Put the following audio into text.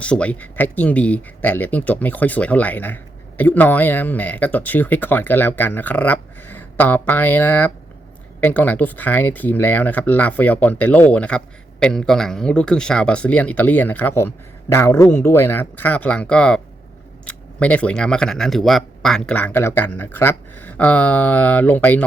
สวย tackling ดี แต่เรตติ้งจบไม่ค่อยสวยเท่าไหร่นะ อายุน้อยนะแหมก็จดชื่อไว้ก่อนก็แล้วกันนะครับ ต่อไปนะครับ เป็นกองหลังตัวสุดท้ายในทีมแล้วนะครับลาฟาเอลปอนเตโลนะครับ เป็นกองหลังลูกครึ่งชาวบราซิเลียนอิตาเลียนนะครับผมดาวรุ่งด้วยนะ ค่าพลังก็ ไม่ได้สวยงามมากขนาดนั้นถือว่าปานกลางก็แล้วกันนะครับ ลงไป